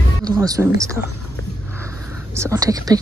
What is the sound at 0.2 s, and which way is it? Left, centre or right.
Speech, centre.